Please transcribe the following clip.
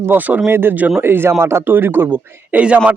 বছর মেয়েদের জন্য এই জামাটা তৈরি করব। এই জামাটা।